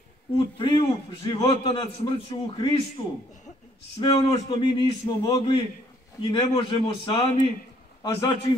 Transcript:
U trijumf života nad smrću u Hristu. Sve ono što mi nismo mogli i ne možemo sami, a za čim